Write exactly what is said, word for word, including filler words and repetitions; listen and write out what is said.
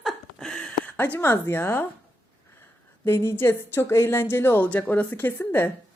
Acımaz ya. Deneyeceğiz. Çok eğlenceli olacak orası kesin de.